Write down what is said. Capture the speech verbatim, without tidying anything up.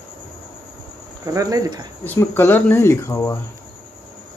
Colour नहीं लिखा है इसमें, कलर नहीं लिखा हुआ है।